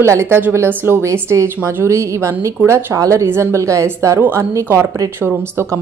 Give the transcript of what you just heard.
Lalitha జ్యువెలర్స్లో wastage, మజూరీ ఇవన్నీ కూడా చాలా రీజనబుల్గా ఇస్తారు. అన్ని కార్పొరేట్ షోరూమ్స్తో.